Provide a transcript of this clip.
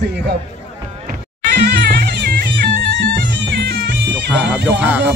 4ครับ ยก5ครับยก5ครับ